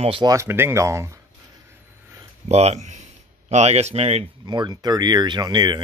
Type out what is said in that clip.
Almost lost my ding dong. But, well, I guess married more than 30 years, you don't need it.